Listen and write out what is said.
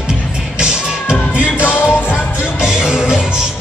You don't have to be rich.